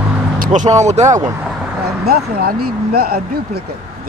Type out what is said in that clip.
What's wrong with that one? Nothing. I need a duplicate.